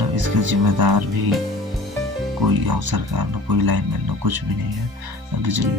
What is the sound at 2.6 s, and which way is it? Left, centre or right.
Speech, right.